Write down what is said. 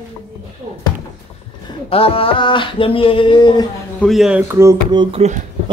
Ah, nyamie, woyɛ kro kro kro.